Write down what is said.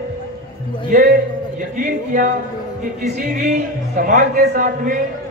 ये यकीन किया कि किसी भी समाज के साथ में।